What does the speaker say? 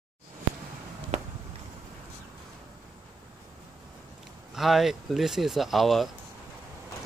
Hi, this is our.